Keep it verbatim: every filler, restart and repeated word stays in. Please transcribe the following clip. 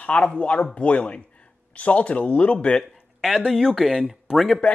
Pot of water boiling. Salt it a little bit, add the yuca in, bring it back.